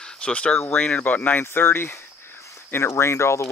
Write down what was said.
So it started raining about 9:30, and it rained all the